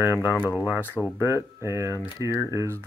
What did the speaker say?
I am down to the last little bit, and here is the